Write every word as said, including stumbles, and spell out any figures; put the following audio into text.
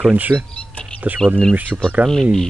Kończy też ładnymi szczupakami.